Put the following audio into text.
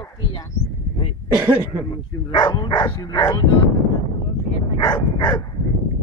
Sin razón, sin razón.